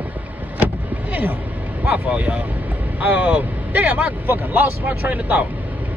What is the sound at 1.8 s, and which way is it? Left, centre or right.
A man's voice, right.